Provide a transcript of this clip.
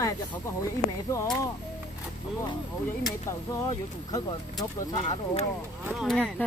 Qhov koj hauv yog 1 mev xwb os. Hauv yog 1 mev tawm xwb os, yuav tsum khawb kom dhau plaws txhab av rau.